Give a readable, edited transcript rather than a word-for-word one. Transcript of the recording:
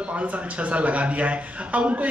5 साल 6 साल लगा दिया है। अब उनको।